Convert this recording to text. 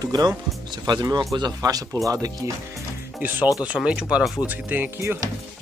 Grampo, você faz a mesma coisa, afasta pro lado aqui e solta somente um parafuso que tem aqui, ó.